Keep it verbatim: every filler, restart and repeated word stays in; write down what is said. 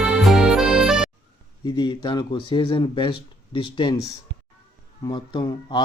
ఇది తనకు season best distance. మొత్తం.